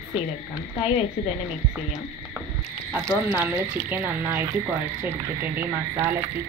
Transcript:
ചെയ്തെടുക്കാം. കൈ വെച്ച് തന്നെ മിക്സ് ചെയ്യാം. അപ്പം നമ്മൾ ചിക്കൻ നന്നായിട്ട് കുഴച്ചെടുത്തിട്ടുണ്ട്. ഈ മസാലയ്ക്ക്.